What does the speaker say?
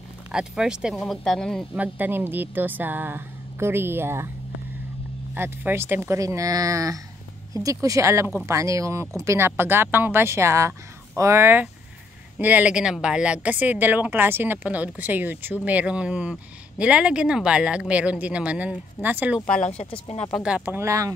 At first time ko magtanim dito sa Korea. At first time ko rin na hindi ko siya alam kung paano yung, kung pinapagapang ba siya or nilalagyan ng balag. Kasi dalawang klase na panood ko sa YouTube. Merong nilalagyan ng balag, meron din naman na nasa lupa lang siya tapos pinapagapang lang.